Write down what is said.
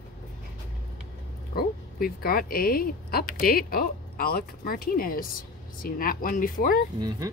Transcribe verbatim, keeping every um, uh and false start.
Oh, we've got a update. Oh, Alec Martinez. Seen that one before. Mm-hmm.